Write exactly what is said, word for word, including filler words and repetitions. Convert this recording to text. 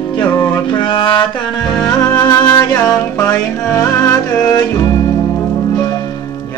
โจทย์ปรารถนายังไปหาเธออยู่